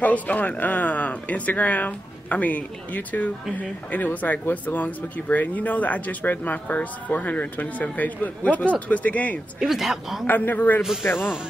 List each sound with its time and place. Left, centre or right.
0.0 s speech: left
9.6 s speech: centre
10.2 s speech: left
10.8 s speech: centre
11.1 s speech: left